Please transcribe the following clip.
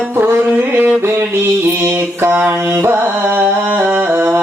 பொருள் வெளியே காண்பார்.